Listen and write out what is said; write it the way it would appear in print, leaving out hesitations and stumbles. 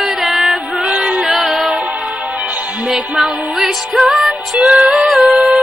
Ever know. Make my wish come true.